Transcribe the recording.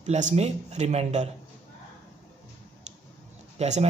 Plus में reminder. जैसे मैं।